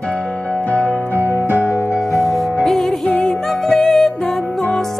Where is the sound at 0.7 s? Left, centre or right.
Left.